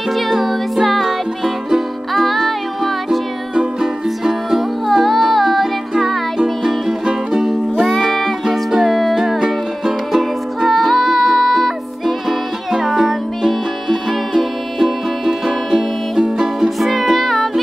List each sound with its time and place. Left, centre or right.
0.1 s music: centre
8.0 s music: centre
8.5 s music: centre
10.7 s music: centre